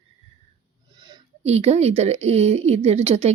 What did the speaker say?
ಈಗ ಇದರ ಜೊತೆಗೆ.